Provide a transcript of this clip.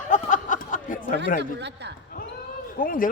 3분 안 지켰. 몰랐다. 꼭 내가.